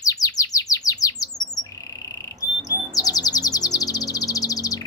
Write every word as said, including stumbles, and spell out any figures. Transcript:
(no speech)